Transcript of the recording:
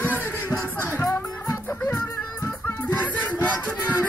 Community looks like. This is what community.